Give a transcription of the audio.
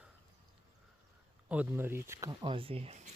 Однорічка Азії.